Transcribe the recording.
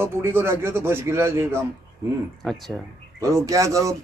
पूरी को राख्यो तो फर्स्ट क्लास काम। अच्छा। पर वो क्या करो।